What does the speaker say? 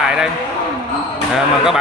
Đây. Mà các bạn.